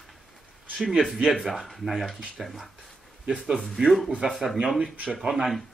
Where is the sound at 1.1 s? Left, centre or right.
Centre.